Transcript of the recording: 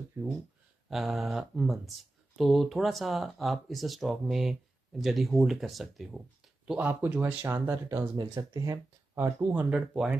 Few months. तो थोड़ा सा आप इस स्टॉक में यदि होल्ड कर सकते हो तो आपको जो है शानदार रिटर्न्स मिल सकते हैं। 200 पॉइंट।